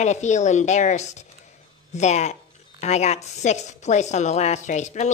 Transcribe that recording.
Of feel embarrassed that I got 6th place on the last race, but I